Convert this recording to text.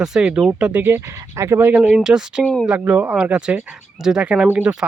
এই দৌড়টা দেখে একেবারে কিন্তু ইন্টারেস্টিং লাগলো আমার কাছে। যে দেখেন আমি কিন্তু।